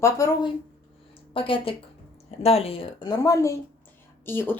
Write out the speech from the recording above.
Паперовий пакетик, далі нормальний. І от.